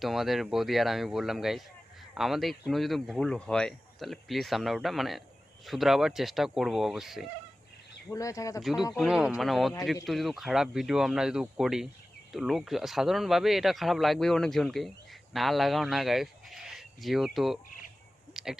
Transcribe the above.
তোমাদের বৌদি আর আমি বললাম গাইস, আমাদের কোনো যদি ভুল হয় তাহলে প্লিজ আমরা ওটা মানে শুধরাবার চেষ্টা করব অবশ্যই। ভুল হয়ে থাকে তো ক্ষমা করে যদি কোনো মানে দিবেন ছোট ছোট ভাইদেরকে। অতিরিক্ত যদি খারাপ ভিডিও আমরা যদি করি তো লোক সাধারণভাবে এটা খারাপ লাগবে অনেকজনকে, না লাগাও না গাইস, যেহেতু। একটা।